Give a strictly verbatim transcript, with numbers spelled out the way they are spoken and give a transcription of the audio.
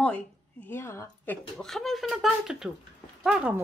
Mooi. Ja, ik, we gaan even naar buiten toe. Waarom?